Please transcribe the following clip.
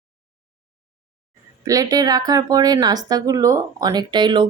প্লেটে রাখার পরে নাস্তাগুলো অনেকটাই লোভ।